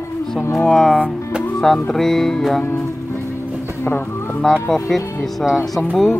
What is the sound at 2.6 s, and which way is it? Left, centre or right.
Speech, left.